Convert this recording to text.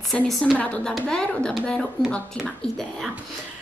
Mi è sembrato davvero davvero un'ottima idea.